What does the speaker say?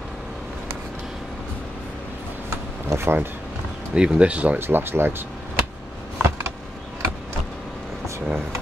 I find even this is on its last legs. But,